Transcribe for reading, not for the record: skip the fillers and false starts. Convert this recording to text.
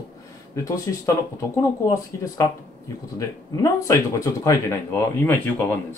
で、年下の男の子は好きですかということで、何歳とかちょっと書いてないんで、いまいちよくわかんないんです。